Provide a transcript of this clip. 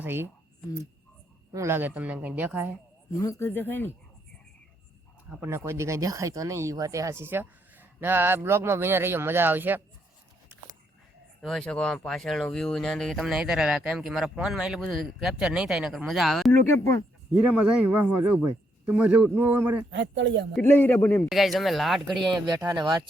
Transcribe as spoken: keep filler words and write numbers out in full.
છે. શું લાગે તમને, કંઈ દેખાય? હું કઈ દેખાય નહીં. આપણને કોઈ દી કંઈ દેખાય તો નહીં, એ વાત એ હાચી છે ને. આ બ્લોગમાં બન્યા રહીજો, મજા આવશે. જોઈ શકો આમ પાછળનો વ્યૂ ને અંદર તમને અત્યારે લાગે, કેમ કે મારા ફોનમાં એટલું બધું કેપ્ચર નહીં થાય, નકર મજા આવે. એટલું કેમ પણ હીરામાં જાય વાહ વાહ જવું ભાઈ, તમારે જવું ન હોય મારે. હા, તળિયામાં. કેટલા હીરા બને એમ? ગાઈઝ, અમે લાટ ઘડી અહીંયા બેઠા ને વાત.